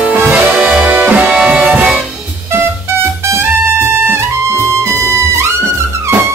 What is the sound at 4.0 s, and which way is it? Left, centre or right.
Trumpet, right.